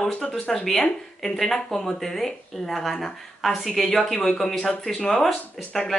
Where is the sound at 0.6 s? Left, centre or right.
Centre.